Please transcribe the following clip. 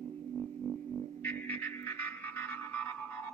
(no speech)